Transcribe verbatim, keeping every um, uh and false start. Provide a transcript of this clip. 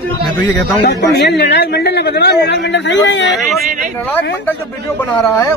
मैं तो ये कहता हूँ, तुम ये निर्णायक मंडल ने बदला, निर्णायक मंडल सही नहीं है। निर्णायक मंडल जो वीडियो बना रहा है।